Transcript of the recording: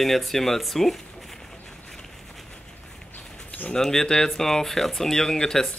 Den jetzt hier mal zu. Und dann wird er jetzt mal auf Herz und Nieren getestet.